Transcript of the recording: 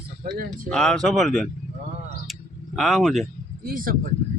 સફરજન છે. આ સફરજન. હા. આ શું છે? ઈ સફરજન.